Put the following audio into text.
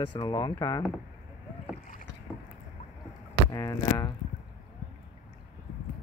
This in a long time. And